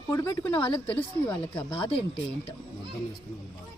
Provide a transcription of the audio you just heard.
కూడబెట్టుకున్న వాళ్ళకి తెలుస్తుంది వాళ్ళకి ఆ బాధ ఏంటో.